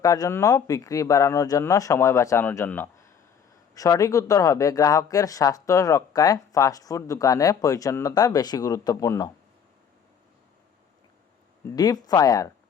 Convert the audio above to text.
জন্য, বিক্রি বাড়ানোর জন্য, সময় বাঁচানোর জন্য। সঠিক উত্তর হবে গ্রাহকের স্বাস্থ্য রক্ষায় ফাস্টফুড দোকানে পরিচ্ছন্নতা বেশি গুরুত্বপূর্ণ। Deep fryer.